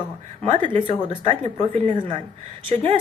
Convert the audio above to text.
Мати для цього достатньо профільних знань. Щодня я